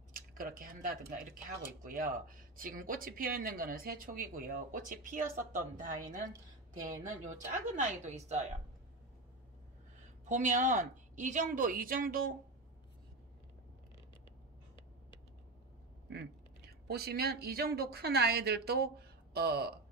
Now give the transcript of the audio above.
그렇게 한다든가 이렇게 하고 있고요. 지금 꽃이 피어 있는 거는 새 촉이고요. 꽃이 피었었던 대에는 요 작은 아이도 있어요. 보면 이 정도, 이 정도, 보시면 이 정도 큰 아이들도